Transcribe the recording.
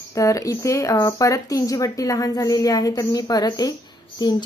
तर इथे परत 3ची पट्टी लहान झालेली आहे, तर मी परत एक 3ची.